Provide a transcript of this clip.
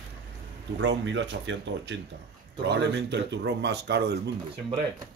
Turrón 1880. Probablemente el turrón más caro del mundo. Siempre.